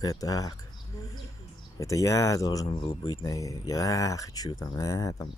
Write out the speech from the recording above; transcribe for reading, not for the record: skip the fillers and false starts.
Так. Это я должен был быть, я хочу там, там.